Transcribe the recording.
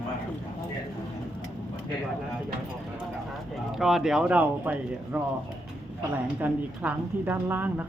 ก็เดี๋ยวเราไปรอแถลงกันอีกครั้งที่ด้านล่างนะ